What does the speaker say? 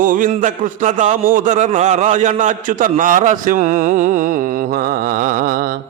Govinda Krishna Damodara నారాయణాచ్యుత Narasimha.